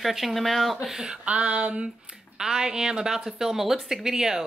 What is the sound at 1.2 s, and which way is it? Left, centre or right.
Speech, right.